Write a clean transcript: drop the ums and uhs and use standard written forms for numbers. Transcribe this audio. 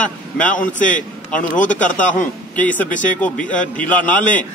मैं उनसे अनुरोध करता हूं कि इस विषय को ढीला ना लें।